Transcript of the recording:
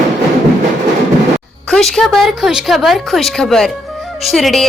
खुशखबर, खुशखबर, खुशखबर! Shirdi.